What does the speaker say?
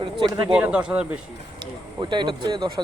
ওটা থেকে এটা 10,000 বেশি। ওইটা এটার চেয়ে 10,000।